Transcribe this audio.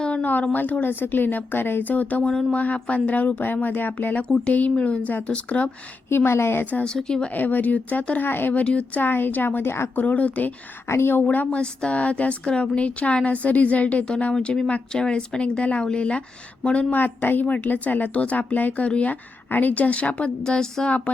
Normal थोडंसं cleanup करायचं होतं, म्हणून मग हा 15 रुपयामध्ये आपल्याला कुठेही मिळून जातो स्क्रब, हिमालयाचा असो किंवा एव्हरयूथचा. तर हा एव्हरयूथचा आहे, ज्यामध्ये अक्रोड होते आणि एवढा मस्त त्या स्क्रबने छान असं रिझल्ट येतो ना, म्हणजे मी मागच्या वेळेस पण एकदा लावलेला, म्हणून मग आत्ताही म्हटलं चला तोच अप्लाय करूया. आणि जसं आपण.